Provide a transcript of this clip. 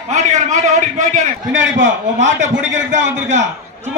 மாட்டுக்கார மாட்டை ஓட்டிட்டு போயிட்டாரு. பின்னாடி போ, உன் மாட்டை பிடிக்கிறதுக்கு தான் வந்திருக்கான். சும்மா.